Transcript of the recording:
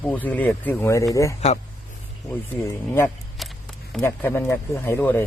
ปู่ซื้อเลขซื้อหวยได้เด้ ครับ โอ้ย ซื้อยักษ์ ยักษ์ คันแม่นยักษ์คือไฮโลได้